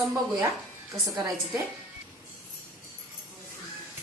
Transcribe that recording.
बघूया कसं करायचं ते.